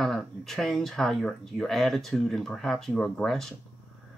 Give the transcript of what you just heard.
of change how your attitude and perhaps your aggression.